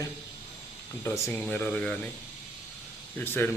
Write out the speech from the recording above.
Dressing mirror కానీ, ఇటు side.